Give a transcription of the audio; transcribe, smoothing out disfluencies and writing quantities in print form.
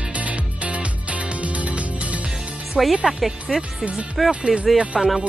Soyez Parcactif, c'est du pur plaisir pendant vos